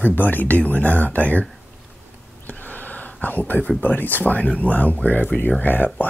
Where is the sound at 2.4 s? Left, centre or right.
Left.